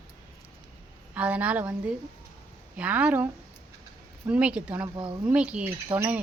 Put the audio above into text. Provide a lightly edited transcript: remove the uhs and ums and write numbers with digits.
அதனால் வந்து யாரும் உண்மைக்கு துணை.